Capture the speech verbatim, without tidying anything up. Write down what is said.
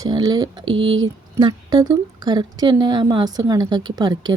വെച്ചാൽ ഈ നട്ടതും കറക്റ്റ് തന്നെ ആ മാസം കണക്കാക്കി പറിക്കുക.